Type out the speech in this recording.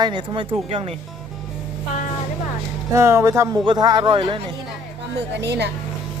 เนี่ยทำไมถูกยังนี่ ปลาหรือเปล่าเนี่ย เออเอาไปทำหมูกระทะอร่อยเลยนี่ นี่นะปลาหมึกอันนี้นะ